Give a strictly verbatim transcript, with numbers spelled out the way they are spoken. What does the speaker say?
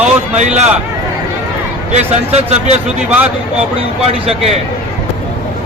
મહિલા જે સંસદ સભ્ય સુધી વાત આપણી ઉપાડી શકે.